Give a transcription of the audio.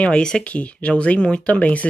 Ó, esse aqui, já usei muito também.